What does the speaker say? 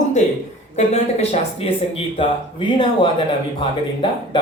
ಮುಂದೆ ಕರ್ನಾಟಕ ಶಾಸ್ತ್ರೀಯ ಸಂಗೀತ ವೀಣಾವಾದನ ವಿಭಾಗದಿಂದ.